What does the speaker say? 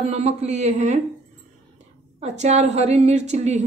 नमक लिए हैं और 4 हरी मिर्च ली।